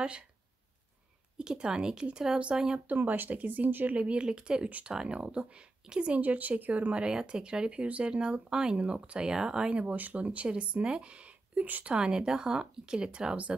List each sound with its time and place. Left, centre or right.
1.4 s speech: centre
2.9 s speech: right
3.9 s a woman's voice: right
6.2 s speech: right
7.1 s speech: centre
9.8 s speech: right